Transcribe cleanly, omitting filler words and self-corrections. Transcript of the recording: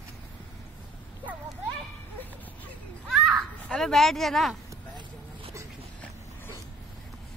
अबे बैठ जाना।